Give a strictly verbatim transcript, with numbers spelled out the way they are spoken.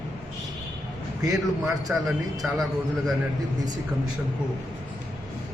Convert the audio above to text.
పేర్లు మార్చాలని చాలా రోజులుగా అనేది బీసీ కమిషన్కు.